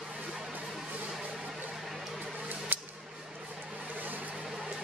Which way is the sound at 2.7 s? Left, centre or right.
Right.